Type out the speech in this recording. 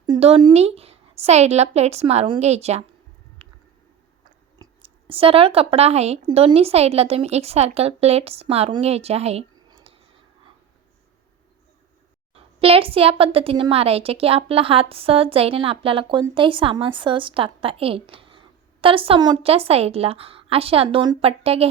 दोन्ही साईडला प्लेट्स मारून घ्यायच्या. सरळ कपडा आहे, दोन्ही साईडला तुम्ही एकसारख्या प्लेट्स मारून घ्यायच्या आहे. प्लेट्स या पद्धतीने मारायच्या की आपला हात सहज जाईल आणि आपल्याला कोणतंही सामान सहज टाकता येईल. तर समोरच्या साईडला अशा दोन पट्ट्या घ्यायच्या.